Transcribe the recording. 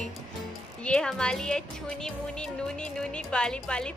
ये हमारी है छूनी मुनी नूनी नूनी पाली पाली।